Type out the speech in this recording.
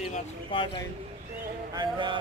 Much 5 and.